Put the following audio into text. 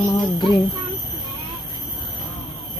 Mga green.